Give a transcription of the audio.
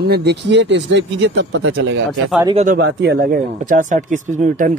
देखिए, test drive कीजिए, तब पता चलेगा। और सफारी का तो बात ही अलग है, 50-60 की स्पीड में रिटर्न।